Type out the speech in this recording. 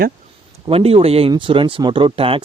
வண்டியுடைய இன்சூரன்ஸ் மற்றும் டேக்ஸ்.